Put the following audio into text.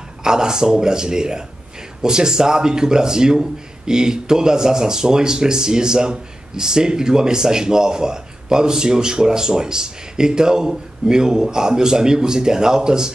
à nação brasileira. Você sabe que o Brasil e todas as nações precisam sempre de uma mensagem nova para os seus corações. Então, meus amigos internautas,